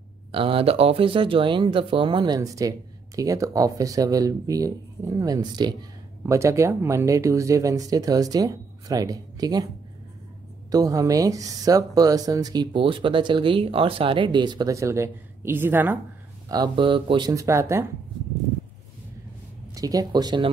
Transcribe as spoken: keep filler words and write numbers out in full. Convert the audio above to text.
The officer join the firm on Wednesday, ठीक है, तो officer will be in Wednesday. बचा क्या, Monday, Tuesday, Wednesday, Thursday, Friday, ठीक है। तो हमें सब पर्सन्स की पोस्ट पता चल गई और सारे डेज पता चल गए। इजी था ना। अब क्वेश्चंस पे आते हैं, ठीक है। Question number.